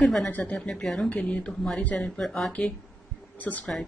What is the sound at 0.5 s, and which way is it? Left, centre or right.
Speech, centre.